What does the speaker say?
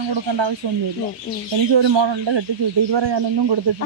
കൊടുക്കേണ്ട ആവശ്യമൊന്നുമില്ല. എനിക്കൊരു മോളുണ്ട്, കെട്ടിച്ചു വിട്ടു. ഇതുവരെ ഞാനൊന്നും കൊടുത്തിട്ടില്ല.